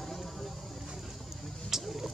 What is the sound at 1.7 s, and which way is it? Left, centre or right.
Vehicle, centre.